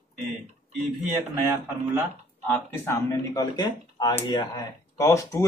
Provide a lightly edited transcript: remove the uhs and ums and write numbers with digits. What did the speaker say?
A। ये भी एक नया फार्मूला आपके सामने निकल के आ गया है। Cos 2।